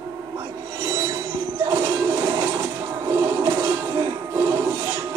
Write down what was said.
Mike.